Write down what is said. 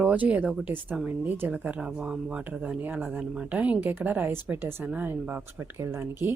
రోజు ఏదో ఒకటి ఇస్తామండి, జీలకర్ర వామ్ వాటర్ కానీ అలాగనమాట. ఇంకెక్కడ రైస్ పెట్టేశాను ఆయన బాక్స్ పట్టుకెళ్ళడానికి.